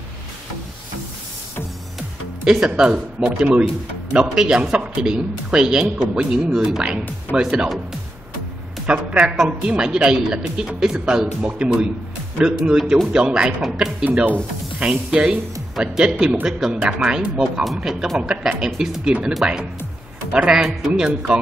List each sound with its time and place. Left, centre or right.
2.4 s a woman's voice: centre
8.8 s a woman's voice: centre
14.2 s a woman's voice: centre
20.3 s a woman's voice: centre